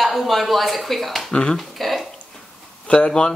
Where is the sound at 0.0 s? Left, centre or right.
Centre.